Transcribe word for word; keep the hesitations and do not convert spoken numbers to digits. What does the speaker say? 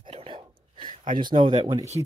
I don't know. I just know that when it heats